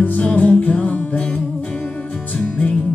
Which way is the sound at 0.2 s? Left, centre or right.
Left.